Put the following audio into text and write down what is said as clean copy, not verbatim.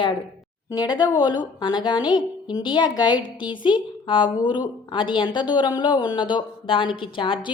నిడదవోలు అనగానే India guide తీసి ఆ ఊరు, అది ఎంత దూరంలో ఉన్నదో, దానికి ఛార్జీలు.